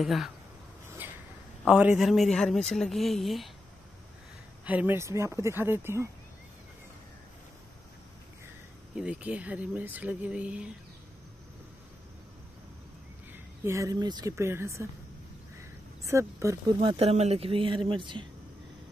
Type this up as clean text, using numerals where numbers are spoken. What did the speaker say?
और इधर मेरी हरी मिर्च लगी है, ये हरी मिर्च भी आपको दिखा देती हूँ। ये देखिए हरी मिर्च लगी हुई है, ये हरी मिर्च के पेड़ हैं, सब भरपूर मात्रा में लगी हुई है हरी मिर्चें।